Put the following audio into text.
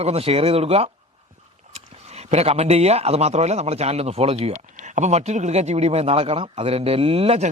ഒന്ന് ഷെയർ ചെയ്ത് കൊടുക്കുക, പിന്നെ കമൻറ്റ് ചെയ്യുക. അത് മാത്രമല്ല നമ്മുടെ ചാനലൊന്ന് ഫോളോ ചെയ്യുക. അപ്പം മറ്റൊരു കിടുക്കാച്ചി വീഡിയോയുമായി നാളെ കാണാം. അതിലെന്റെ എല്ലാ.